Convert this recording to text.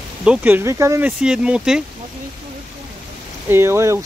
Donc je vais quand même essayer de monter. Moi, je vais sur le pont. Et ouais, où